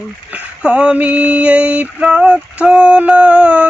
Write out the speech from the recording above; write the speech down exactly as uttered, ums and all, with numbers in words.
আমি এই প্রার্থনা।